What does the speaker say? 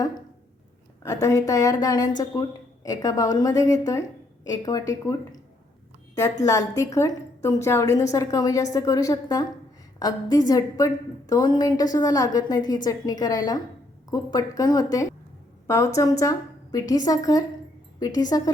आता हे तयार दाण्यांचं कूट एका बाउलमध्ये घेतोय. एक वाटी कूट, त्यात लाल तिखट तुमच्या आवडीनुसार कमी जास्त करू शकता. अगदी झटपट 2 मिनटंसुद्धा लागत नाहीत ही चटणी करायला, खूप पटकन होते. पाव चमचा पिठी साखर. पिठी साखर.